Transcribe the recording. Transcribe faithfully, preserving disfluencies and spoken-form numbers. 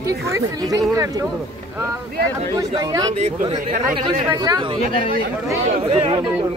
कि कोई फिल्म कर लो। अंकुश भैया, अंकुश भैया।